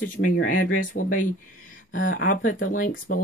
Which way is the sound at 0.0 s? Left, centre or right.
Left.